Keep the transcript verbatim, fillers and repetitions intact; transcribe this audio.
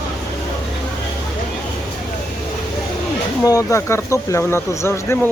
Молода картопля, вона тут завжди молода.